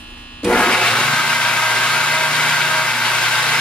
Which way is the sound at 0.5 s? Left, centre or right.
Left.